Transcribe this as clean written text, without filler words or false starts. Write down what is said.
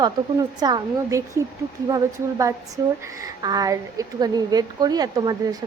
ততক্ষণ হচ্ছে আমিও দেখি একটু কীভাবে চুল বাঁধছে ওর, আর একটুখানি ওয়েট করি আর তোমাদের সাথে।